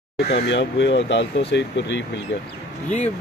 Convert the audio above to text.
कामयाब हुए और अदालतों से इनको रिलीफ मिल गया। ये।